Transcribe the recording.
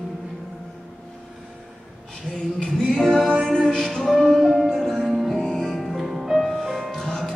Schenk mir eine Stunde dein Leben, trag.